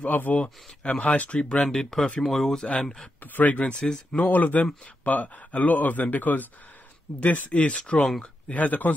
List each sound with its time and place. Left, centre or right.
0.0 s speech: left
0.8 s speech: left
3.2 s speech: left
3.8 s speech: centre
4.2 s speech: left; by 8.1 s centre
8.5 s speech: left